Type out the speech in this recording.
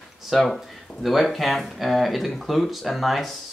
So the webcam, it includes a nice